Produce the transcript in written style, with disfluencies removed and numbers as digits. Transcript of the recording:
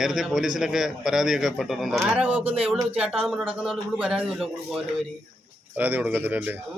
നേരത്തെ പോലീസിലൊക്കെ പരാതിയൊക്കെ പെട്ടിട്ടുണ്ടോ? ആരാ നോക്കുന്ന? എവള് ചേട്ടാന്ന് നടക്കുന്നവള് ഇവള് പരാതി വല്ലതും കൊടുക്കുമല്ലോ വരി. പരാതി കൊടുക്കത്തില്ലല്ലേ?